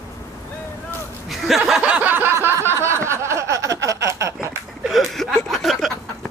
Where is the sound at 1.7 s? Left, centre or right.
Centre; by 4.3 s right.